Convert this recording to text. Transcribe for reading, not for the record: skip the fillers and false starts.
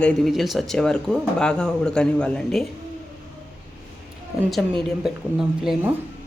5 whistles వచ్చే వరకు బాగా ఉడకనివ్వాలండి. కొంచెం మీడియం పెట్టుకుందాం ఫ్లేము.